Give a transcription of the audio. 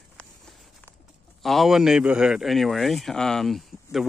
Our neighborhood, anyway, the